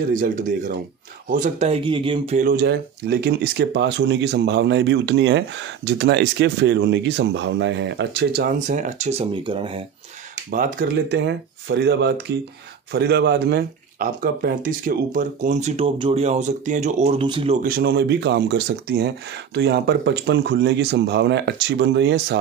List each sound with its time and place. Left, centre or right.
0.1 s speech: right
10.5 s speech: right